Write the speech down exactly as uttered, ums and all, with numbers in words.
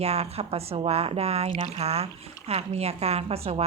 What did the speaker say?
ยาขับปัสสาวะได้นะคะ หากมีอาการปัสสาวะ